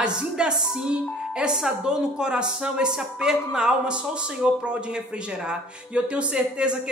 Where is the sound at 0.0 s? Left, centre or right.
Centre.